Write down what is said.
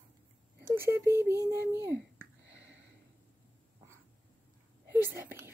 Who's that baby in that mirror? Who's that baby?